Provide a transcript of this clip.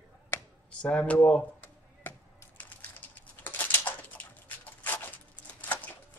Samuel.